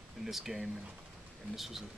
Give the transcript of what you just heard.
In this game, and this was a